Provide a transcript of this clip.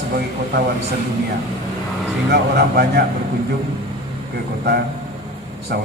Sebagai kota warisan dunia, sehingga orang banyak berkunjung ke kota.